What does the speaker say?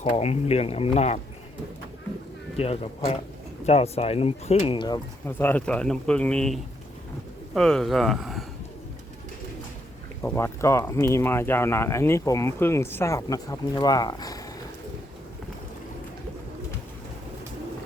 ของเรืองอำนาจ เกี่ยวกับพระเจ้าสายน้ำผึ้งครับพระเจ้าสายน้ำผึ้งนี้ ก็ ประวัติก็มีมายาวนาน อันนี้ผมเพิ่งทราบนะครับนี่ว่า